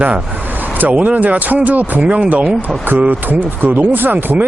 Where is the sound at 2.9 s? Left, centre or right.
Right.